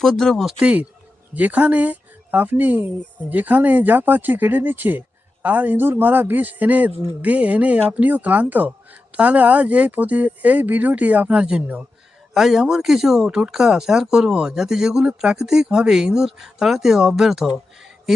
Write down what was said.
উপদ্রব অস্থির, যেখানে আপনি যেখানে যা পাচ্ছে কেটে নিচ্ছে, আর ইঁদুর মারা বিষ এনে দিয়ে এনে আপনিও ক্লান্ত, তাহলে আজ এই ভিডিওটি আপনার জন্য। আজ এমন কিছু টোটকা শেয়ার করব যাতে যেগুলো প্রাকৃতিকভাবে ইঁদুর তাড়াতে অব্যর্থ।